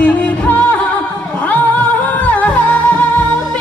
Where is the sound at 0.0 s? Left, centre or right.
Centre.